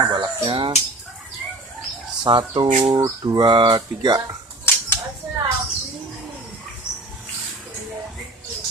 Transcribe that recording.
Balaknya 1, 2, 3.